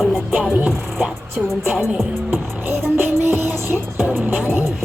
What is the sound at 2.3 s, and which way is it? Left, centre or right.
Music, right.